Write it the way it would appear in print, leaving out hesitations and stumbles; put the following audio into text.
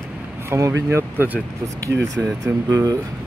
浜辺にあったジェットスキーですね、全部。